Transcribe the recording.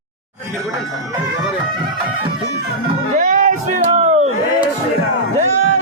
జై శ్రీరామ్, జై.